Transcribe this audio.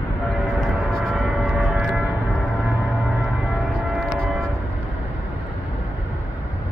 (no speech)